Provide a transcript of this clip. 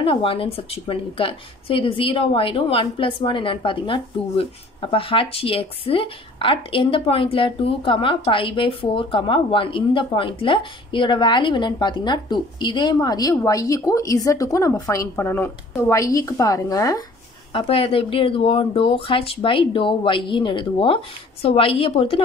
நான் 1ன்னு சப்ஸ்டியூட் பண்ணியிருக்கேன். ஸோ இது 0 ஆகிடும். 1 + 1 என்னன்னு பார்த்தீங்கன்னா 2. அப்போ H X at எந்த பாயிண்டில் 2, pi by 4, 1 இந்த பாயிண்டில் இதோட வேல்யூ என்னன்னு பார்த்தீங்கன்னா 2. இதே மாதிரியே ஒய்க்கும் இசட்டுக்கும் நம்ம ஃபைண்ட் பண்ணணும். ஸோ ஒய்க்கு பாருங்கள். அப்போ அதை எப்படி எழுதுவோம்? To H by to ஒய்ன்னு எழுதுவோம். ஸோ ஒய்யை பொறுத்து.